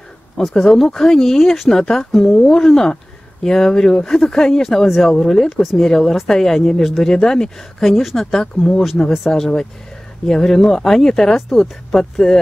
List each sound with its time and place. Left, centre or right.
0.4 s speech: centre
0.7 s speech: centre
4.8 s speech: centre
5.1 s speech: centre
7.9 s speech: centre
8.3 s speech: centre